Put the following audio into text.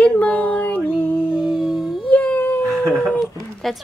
Good morning! Yay! That's